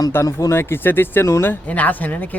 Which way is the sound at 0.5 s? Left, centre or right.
Left.